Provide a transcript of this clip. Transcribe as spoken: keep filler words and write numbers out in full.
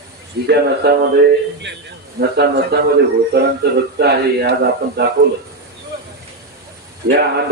जिच्या नसामध्ये नसा नसामध्ये होळकरांचं रक्त आहे, हे आज आपण दाखवलं. या.